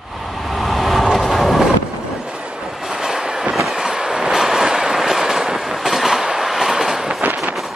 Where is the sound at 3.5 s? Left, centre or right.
Centre.